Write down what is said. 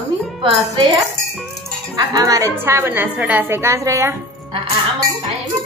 અમારે છાબના સડા છે કાં શ્રેયા?